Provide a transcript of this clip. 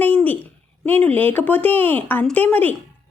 అయింది. నేను లేకపోతే అంతే మరి.